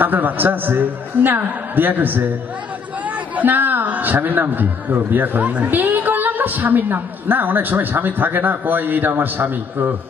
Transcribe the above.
আপনার বাচ্চা আছে? না। বিয়া করছে? না। স্বামীর নাম কি? ও বিয়া করেন না? বিয়ে করলাম না, স্বামীর নাম না। অনেক সময় স্বামী থাকে না, কয় এইটা আমার স্বামী। ও।